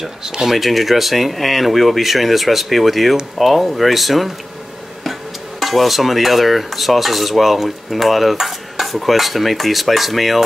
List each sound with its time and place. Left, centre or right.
0.2 s speech: centre
0.5 s dishes: centre
5.6 s dishes: centre